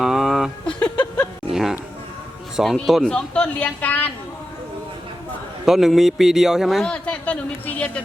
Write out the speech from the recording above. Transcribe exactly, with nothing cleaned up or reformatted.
นี่ฮะสองต้น สองต้นเรียงกัน ต้นหนึ่งมีปีเดียวใช่ไหม เออใช่ต้นหนึ่งมีปีเดียวแต่